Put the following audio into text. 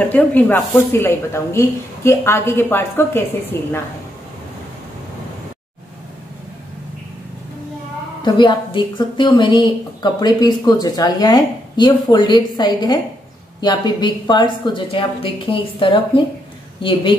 करती हूँ, फिर मैं आपको सिलाई बताऊंगी कि आगे के पार्ट्स को कैसे सिलना है। तो अभी आप देख सकते हो मैंने कपड़े पे इसको जचा लिया है। ये फोल्डेड साइड है, यहाँ पे बिग पार्ट्स को जचे आप देखें इस तरफ में ये बिग।